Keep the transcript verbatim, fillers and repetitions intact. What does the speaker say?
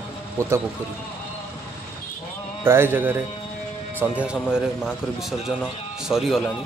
ପୋତା ପୋଖରୀ। ପ୍ରାୟ ଜାଗାରେ ସନ୍ଧ୍ୟା ସମୟରେ ମାଆଙ୍କର ବିସର୍ଜନ ସରିଗଲାଣି।